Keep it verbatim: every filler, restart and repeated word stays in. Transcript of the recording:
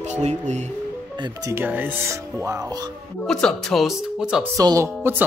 Completely empty, guys. Wow. What's up, Toast? What's up, Solo? What's up?